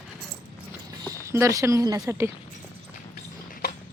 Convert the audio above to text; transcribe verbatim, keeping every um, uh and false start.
दर्शन घेण्यासाठी.